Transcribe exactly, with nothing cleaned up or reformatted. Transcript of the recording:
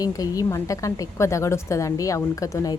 ఇంకా ఈ మంట కంటే ఎక్కువ దగడొస్తుందండి ఆ ఉనకతోనైతే.